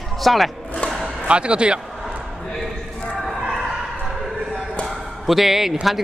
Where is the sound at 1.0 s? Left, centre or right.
Right.